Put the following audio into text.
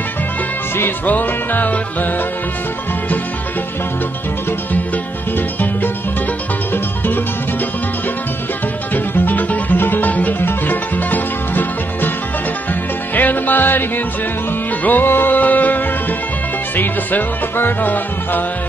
She's rolling now at last. Hear the mighty engine roar, see the silver bird on high.